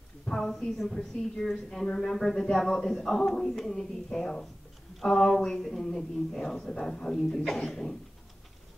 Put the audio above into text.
Policies and procedures, and remember the devil is always in the details. Always in the details about how you do something.